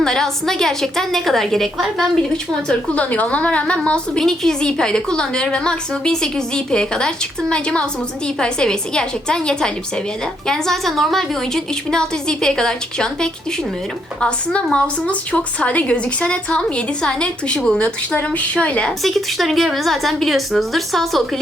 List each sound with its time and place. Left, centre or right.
0.0 s a woman's voice: centre
2.6 s a woman's voice: centre
19.0 s a woman's voice: centre